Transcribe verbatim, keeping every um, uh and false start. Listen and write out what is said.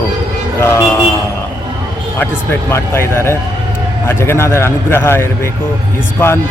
Participate ಮಾಡ್ತಾ ಇದ್ದಾರೆ. ಆ ಜಗನ್ನಾಥರ ಅನುಗ್ರಹ ಇರಬೇಕು. ಇಸ್ಕಾನ್.